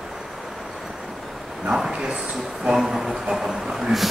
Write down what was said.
Nahverkehrszug von Hamburg Hauptbahnhof nach Lüneburg.